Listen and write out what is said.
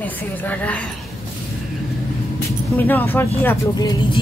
Cell कर रहा है, बिना ऑफर की आप लोग ले लीजिए।